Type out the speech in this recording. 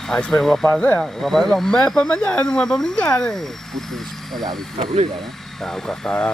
Ah, isso foi o rapaz, é. O rapaz não é para malhar, não é para brincar. É. Puta, olha ali, Está bonito. Ah, o carro está.